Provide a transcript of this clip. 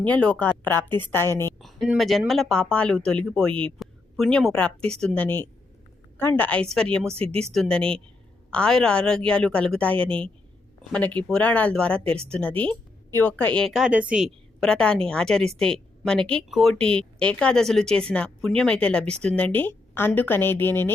పుణ్యలోకాలు ప్రాప్తిస్తాయని, జన్మ జన్మల పాపాలు తొలగిపోయి పుణ్యము ప్రాప్తిస్తుందని, అఖండ ఐశ్వర్యము సిద్ధిస్తుందని, ఆయురారోగ్యాలు కలుగుతాయని మనకి పురాణాల ద్వారా తెలుస్తున్నది. ఈ ఒక్క ఏకాదశి వ్రతాన్ని ఆచరిస్తే మనకి కోటి ఏకాదశులు చేసిన పుణ్యమైతే లభిస్తుందండి. అందుకనే దీనిని.